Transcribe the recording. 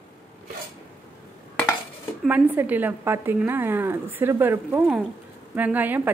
மண் சட்டியில் பார்த்திங்கன்னா சிறுபருப்பும் வெங்காயம்.